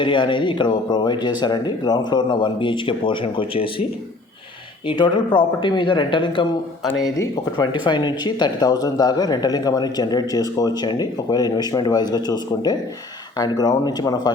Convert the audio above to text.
Area అనేది ఇక్కడ provide చేశారండి. గ్రౌండ్ ఫ్లోర్ ఉన్న 1 BHK పోర్షన్కి వచ్చేసి ఈ టోటల్ ప్రాపర్టీ మీద రెంటల్ ఇన్కమ్ అనేది ఒక 25 నుంచి 30,000 దాకా రెంటల్ ఇన్కమ్ అనేది జనరేట్ చేసుకోవచ్చు అండి, ఒకవేళ ఇన్వెస్ట్మెంట్ వైజ్గా చూసుకుంటే. అండ్ గ్రౌండ్ నుంచి మనం ఫస్ట్